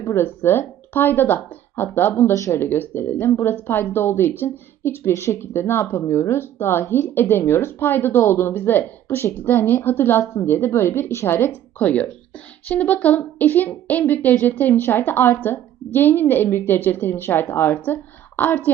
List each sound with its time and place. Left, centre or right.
0.2 s a woman's voice: left
2.3 s speech: left
2.6 s a woman's voice: left
11.8 s a woman's voice: left